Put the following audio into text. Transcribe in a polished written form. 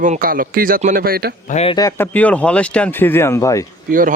এবং কালো, কি জাত মানে ভাই এটা? ভাই এটা একটা পিওর হলস্টাইন ফ্রিজিয়ান ভাই। পিওর।